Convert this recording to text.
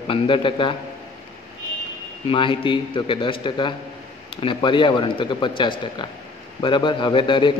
15%, માહિતી તો કે 10% અને પર્યાવરણ તો કે 50%. બરાબર. હવે દરેક